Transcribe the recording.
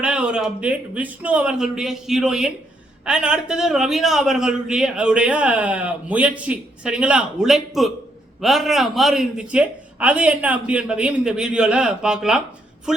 ஒரு அப்டேட், விஷ்ணு அவர்களுடைய heroine and அடுத்தது ரவீனா அவர்களுடைய முயற்சி, சரிங்களா, உழைப்பு வேற மாதிரி இருந்துச்சு. அது என்ன அப்படி என்பதையும் இந்த வீடியோல பார்க்கலாம்.